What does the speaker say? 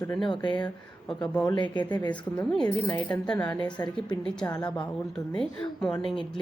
చూడండి, ఒక బౌల్ అయితే వేసుకుందాము. ఇది నైట్ అంతా నానేసరికి పిండి చాలా బాగుంటుంది. మార్నింగ్ ఇడ్లీ.